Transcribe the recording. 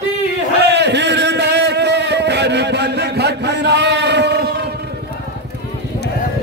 है हृदय को करबल घटना।